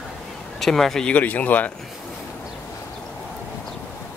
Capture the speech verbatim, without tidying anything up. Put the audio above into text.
这面是一个旅行团。